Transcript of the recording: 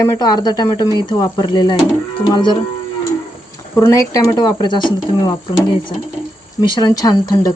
अर्धा टोमॅटो मी इथं वापरलेला आहे. तुम्हाला जर पूर्ण एक टोमॅटो वापरायचा असेल तर तुम्ही वापरून घ्यायचा. मिश्रण छान थंड.